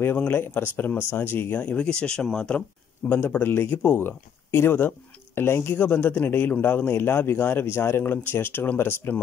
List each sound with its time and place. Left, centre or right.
0.0 s speech: left; by 2.6 s centre
3.1 s speech: left